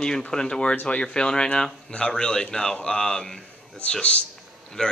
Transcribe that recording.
You even put into words what you're feeling right now? Not really, no. It's just very